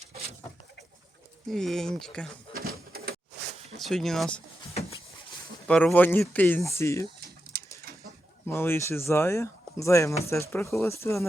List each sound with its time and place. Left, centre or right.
1.5 s speech: centre
2.5 s door: right
3.8 s speech: centre
5.6 s speech: centre
7.5 s pigeon: right
8.4 s speech: centre